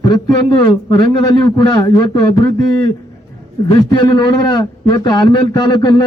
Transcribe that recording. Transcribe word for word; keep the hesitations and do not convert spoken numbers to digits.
ಪ್ರತಿಯೊಂದು ರಂಗದಲ್ಲಿಯೂ ಕೂಡ ಇವತ್ತು ಅಭಿವೃದ್ಧಿ ದೃಷ್ಟಿಯಲ್ಲಿ ನೋಡಿದ್ರೆ ಇವತ್ತು ಆಲ್ಮೇಲ್ ತಾಲೂಕನ್ನ.